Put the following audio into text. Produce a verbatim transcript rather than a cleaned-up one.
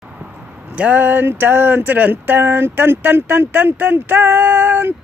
Dun, dun, dun, dun, dun, dun, dun, dun, dun, dun.